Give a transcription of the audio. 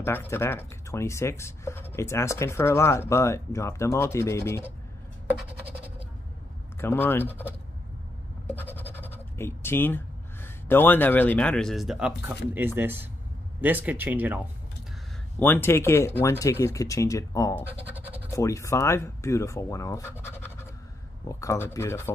Back to back. 26. It's asking for a lot, but drop the multi, baby. Come on. 18. The one that really matters is the upcoming is this. This could change it all. One ticket could change it all. 45. Beautiful one off. We'll call it beautiful.